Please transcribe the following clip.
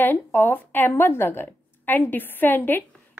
Of Ahmednagar and defended.